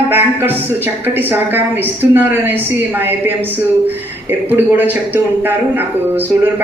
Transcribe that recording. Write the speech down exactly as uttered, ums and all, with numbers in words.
Bankers చక్కటి సహకారం ఇస్తున్నారు అనేసి మా ఏపీఎంస్ ఎప్పుడు కూడా చెప్తూ ఉంటారు నాకు. సూళ్ళూరు.